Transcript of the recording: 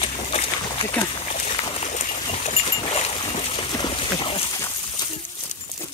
Here come.